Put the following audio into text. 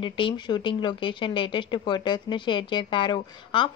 Team shooting location latest ఫొటోస్ను share చేశారు. ఆ.